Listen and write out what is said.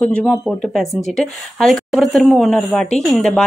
கொஞ்சமாக போட்டு பிசைஞ்சிட்டு அதுக்கப்புறம் திரும்ப இன்னொரு வாட்டி இந்த